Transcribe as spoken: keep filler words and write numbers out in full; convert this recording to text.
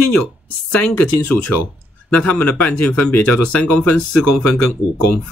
有三个金属球，那它们的半径分别叫做三公分、四公分跟五公分。